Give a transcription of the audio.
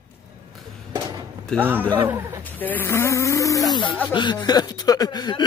Estoy andando.